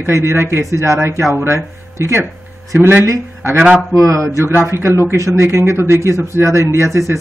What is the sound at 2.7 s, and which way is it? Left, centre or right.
Speech, right.